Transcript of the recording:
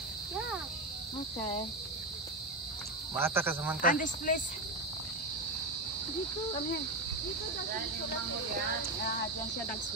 Yeah. Okay. Maata ka, Samantha. And this place. Come here. Dito. Ah, diyan siya.